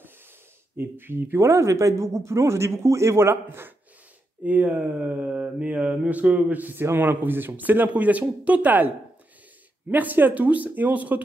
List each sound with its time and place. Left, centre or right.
0.7 s speech: right
1.4 s a man's voice: right
3.4 s speech: right
4.5 s mantra: right
5.9 s speech: right
6.8 s speech: right